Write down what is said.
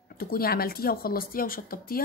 تكوني عملتيها وخلصتيها وشطبتيها.